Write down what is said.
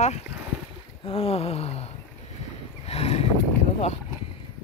Oh, cool.